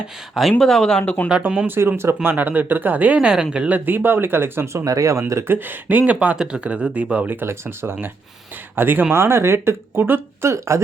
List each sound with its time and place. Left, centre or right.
0.6 s speech: centre
1.3 s speech: right
1.6 s speech: right
2.2 s speech: right
3.2 s speech: centre
3.7 s speech: right
4.9 s speech: right
5.5 s speech: right
6.3 s speech: centre
7.3 s speech: right
10.5 s speech: right